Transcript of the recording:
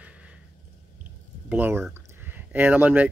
blower. And I'm gonna make